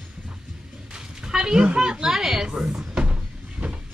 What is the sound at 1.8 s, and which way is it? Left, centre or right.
A woman's voice, centre.